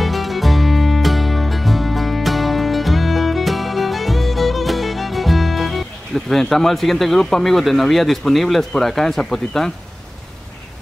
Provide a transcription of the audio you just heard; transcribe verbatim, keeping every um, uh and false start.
Les presentamos al siguiente grupo, amigos, de novillas disponibles por acá en Zapotitán.